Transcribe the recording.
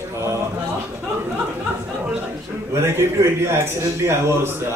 When I came to India, accidentally I was